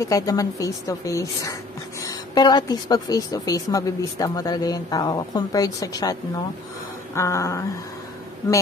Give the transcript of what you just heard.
Kahit naman face-to-face. Pero at least pag face-to-face, mabibista mo talaga yung tao. Compared sa chat, no?